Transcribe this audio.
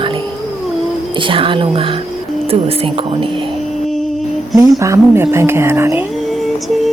လေအရာအလုံးကသူ့ကိုစိန်ခေါ်နေတယ်။မင်းဘာမှုနဲ့ဖမ်းခံရတာလဲ။